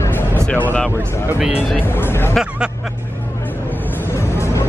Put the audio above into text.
We'll see how well that works out. It'll be easy.